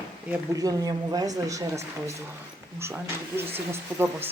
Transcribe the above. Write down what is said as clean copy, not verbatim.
Я бульйон йому везла і ще раз повезу. Тому що Анджелі дуже сильно сподобався.